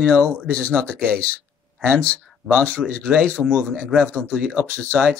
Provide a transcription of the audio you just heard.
We know this is not the case. Hence, Bounce Through is great for moving a Graviton to the opposite side.